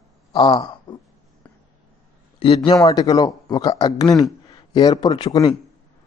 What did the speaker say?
ఆ యజ్ఞవాటికలో ఒక అగ్నిని ఏర్పరచుకుని.